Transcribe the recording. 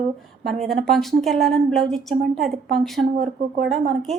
మనం ఏదైనా ఫంక్షన్కి వెళ్ళాలని బ్లౌజ్ ఇచ్చామంటే అది ఫంక్షన్ వరకు కూడా మనకి.